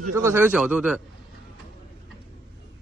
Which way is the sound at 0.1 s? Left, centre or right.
Centre.